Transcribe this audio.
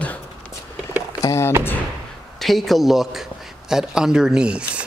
And take a look at underneath.